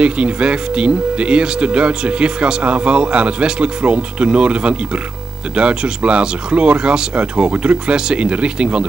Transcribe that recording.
1915 de eerste Duitse gifgasaanval aan het westelijk front ten noorden van Ieper. De Duitsers blazen chloorgas uit hoge drukflessen in de richting van de